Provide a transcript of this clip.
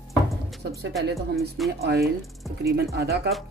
सबसे पहले तो हम इसमें ऑयल तकरीबन आधा कप।